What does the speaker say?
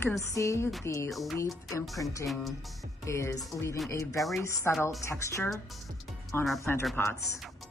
You can see the leaf imprinting is leaving a very subtle texture on our planter pots.